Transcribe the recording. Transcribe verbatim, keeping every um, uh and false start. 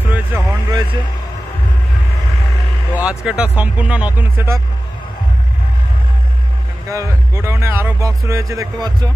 রয়েছে, হর্ন রয়েছে। তো আজকেরটা সম্পূর্ণ নতুন সেট আপ। এখানকার গোডাউনে আরও বক্স রয়েছে দেখতে পাচ্ছ।